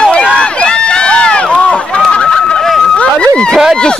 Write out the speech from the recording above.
I think Pat just